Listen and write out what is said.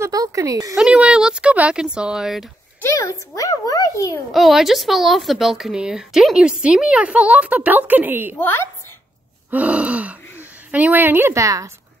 The balcony. Anyway, let's go back inside. Deuce, where were you? Oh, I just fell off the balcony. Didn't you see me? I fell off the balcony. What? Anyway, I need a bath.